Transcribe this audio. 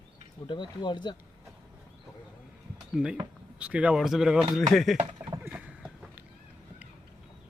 उठा, तू हट जा। नहीं, उसके क्या भरोसे पे रखा तुझे।